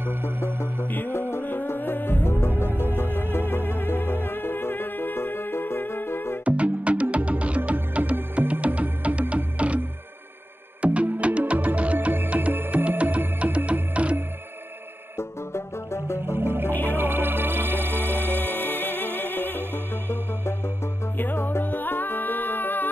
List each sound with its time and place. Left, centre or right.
0.0 s music: right
0.8 s music: left
2.7 s music: right
3.0 s music: left
6.4 s music: right
10.8 s music: right
15.1 s music: left
16.3 s music: right
18.8 s music: left